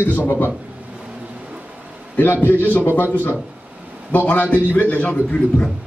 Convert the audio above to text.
De son papa. Il a piégé son papa, tout ça. Bon, on l'a délivré, les gens ne veulent plus le prendre.